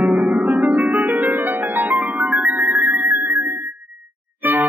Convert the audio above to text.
(no speech)